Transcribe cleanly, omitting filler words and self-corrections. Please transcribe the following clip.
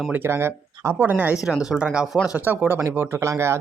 முழிக்கிறாங்க. அப்போ உடனே ஐஸ்வர்யா வந்து சொல்கிறாங்க, ஃபோனை சுவிட்ச் ஆஃப் கூட பண்ணி போட்டுருக்கலாங்க.